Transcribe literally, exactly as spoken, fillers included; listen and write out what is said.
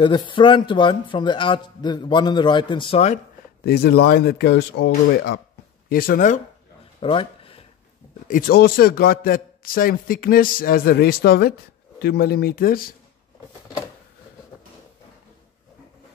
So the front one from the out, the one on the right hand side, there's a line that goes all the way up. Yes or no? All right. It's also got that same thickness as the rest of it, two millimeters.